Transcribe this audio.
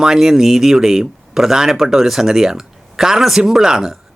നീതിയുടെയും പ്രധാനപ്പെട്ട ഒരു സംഗതിയാണ്. കാരണം സിമ്പിളാണ്.